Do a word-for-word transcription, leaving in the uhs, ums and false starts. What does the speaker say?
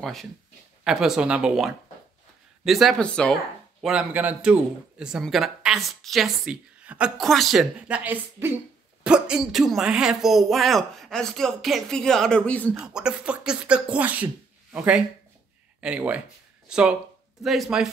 Question. Episode number one. This episode, what I'm gonna do is I'm gonna ask Jessie a question that has been put into my head for a while and I still can't figure out the reason. What the fuck is the question? Okay? Anyway, so today is my